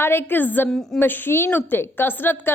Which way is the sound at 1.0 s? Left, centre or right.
Left.